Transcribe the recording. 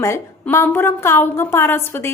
മമ്പുറം കാവുങ്ങപ്പാറ സ്വദേശി.